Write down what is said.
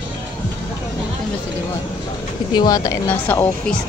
Saan ba si Diwata? Si Diwata ay nasa office.